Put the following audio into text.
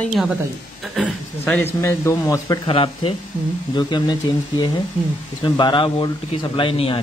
यहाँ बताइए। सर इसमें दो मॉसफेट खराब थे जो कि हमने चेंज किए हैं। इसमें 12 वोल्ट की सप्लाई नहीं आ